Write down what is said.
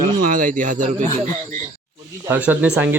महाग आहे ते, 1000 रुपये किलो. हर्षदने सांगितलं.